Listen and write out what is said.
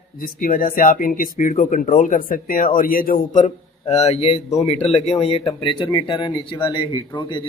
जिसकी वजह से आप इनकी स्पीड को कंट्रोल कर सकते हैं। और ये जो ऊपर ये 2 मीटर लगे हुए हैं, ये टेम्परेचर मीटर है नीचे वाले हीटरों के।